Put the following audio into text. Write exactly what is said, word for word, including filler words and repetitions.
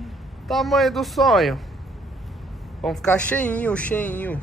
Tamanho do sonho. Vão ficar cheinho, cheinho.